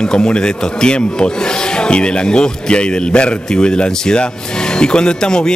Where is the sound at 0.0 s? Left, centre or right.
Left.